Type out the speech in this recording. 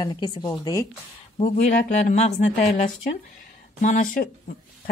Kesib oldik. Bu buyraklarni mag'zini tayyorlash uchun mana shu.